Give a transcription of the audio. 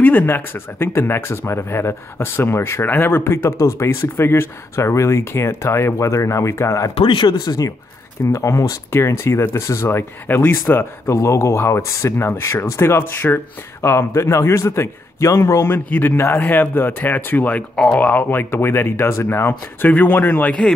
Maybe the Nexus. I think the Nexus might have had a similar shirt. I never picked up those basic figures, so I really can't tell you whether or not we've got it. I'm pretty sure this is new. I can almost guarantee that this is like at least the logo, how it's sitting on the shirt. Let's take off the shirt. Now here's the thing. Young Roman, he did not have the tattoo like all out like the way that he does it now. So if you're wondering like, hey